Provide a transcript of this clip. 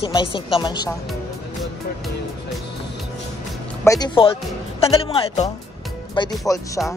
May sink naman siya. By default, tanggalin mo nga ito. By default siya.